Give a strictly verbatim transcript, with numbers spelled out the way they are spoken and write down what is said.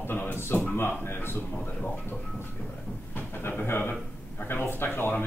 Av en summa är en summa av derivator och så vidare. Att jag behöver, jag kan ofta klara mig.